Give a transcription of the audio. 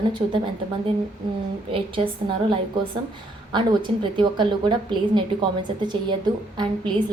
చూద్దాం ఎంతమంది వెయిట్ చేస్తున్నారు లైవ్ కోసం. అండ్ వచ్చిన ప్రతి ఒక్కళ్ళు కూడా please negative comments అయితే చెయ్యొద్దు. And please.